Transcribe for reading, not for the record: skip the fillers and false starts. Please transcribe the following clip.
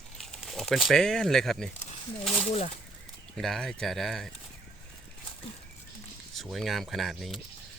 ออกเป็นแป้นเลยครับนี่ ได้บ่บุล่ะ ได้จะได้ สวยงามขนาดนี้